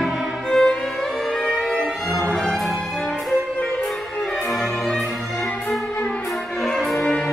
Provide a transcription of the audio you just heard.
(no speech)